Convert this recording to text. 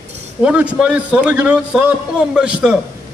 13 Mayıs Salı günü saat 15'te.